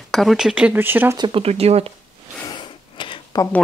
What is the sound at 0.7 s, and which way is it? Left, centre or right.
Speech, right.